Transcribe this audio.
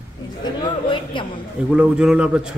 এগুলোর ওয়েট কেমন? এগুলো ওজন হলো আপনার।